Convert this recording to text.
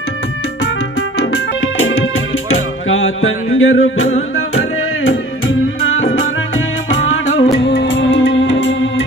ಅಕ್ಕ ತಂಗ್ಯರು ಬಂದವರೇ ನಿನ್ನ ಸ್ಮರಣೆ ಮಾಡೋ.